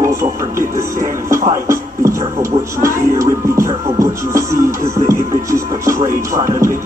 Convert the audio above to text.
Don't forget to stand and fight. Be careful what you hear and be careful what you see, 'cause the image is portrayed, trying to make